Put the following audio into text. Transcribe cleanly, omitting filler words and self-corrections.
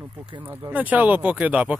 Поки надо. Начало поки, да, поки.